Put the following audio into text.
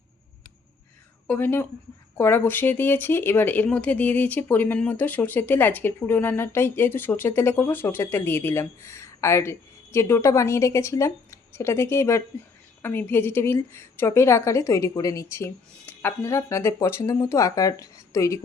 ওভেনে কড়া বসিয়ে দিয়েছি। এবার এর মধ্যে দিয়ে দিয়েছি পরিমাণ মতো সর্ষের তেল। আজকের পুরো রান্নাটাই যেহেতু সর্ষের তেলে করবো, সর্ষের তেল দিয়ে দিলাম। আর যে ডোটা বানিয়ে রেখেছিলাম সেটা থেকে এবার আমি ভেজিটেবিল চপের আকারে তৈরি করে নিচ্ছি। আপনারা আপনাদের পছন্দ মতো আকার তৈরি।